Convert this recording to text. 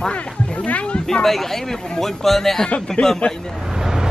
ពី3កៅអីវា6 7នាក់7 8នាក់។